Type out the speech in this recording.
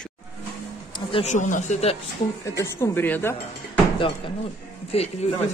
Это что у нас? Это скумбрия, да? Так, а ну,